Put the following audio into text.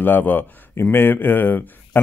ܠܐ ܗܘܐ.